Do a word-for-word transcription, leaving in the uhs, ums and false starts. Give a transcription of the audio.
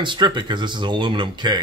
Strip it because this is an aluminum case.